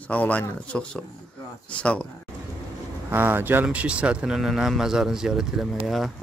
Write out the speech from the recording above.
Sağ ol ay nənə, çox sağ ol. Sağ ol. Hə, gəlmişik Səltənə nənənin məzarını ziyarət eləməyə.